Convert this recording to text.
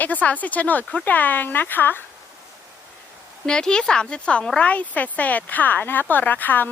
อกสารสิทธิ์โฉนดครุฑแดงนะคะ เนื้อที่ 32 ไร่เศษๆค่ะนะคะเปิดราคา